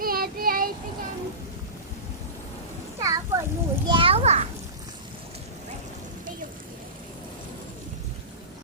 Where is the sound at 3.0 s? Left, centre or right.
Centre.